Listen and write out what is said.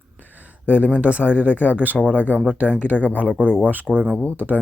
তো এলিমেন্টটা সাইডে রেখে আগে সবার আগে আমরা ট্যাঙ্কিটাকে ভালো করে ওয়াশ করে নেবো। তো।